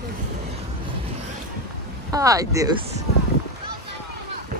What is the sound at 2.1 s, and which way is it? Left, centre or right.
Speech, centre.